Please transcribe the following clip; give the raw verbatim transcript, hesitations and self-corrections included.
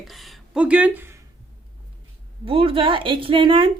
Bugün burada eklenen